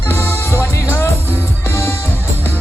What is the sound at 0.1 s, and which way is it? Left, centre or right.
Music, left.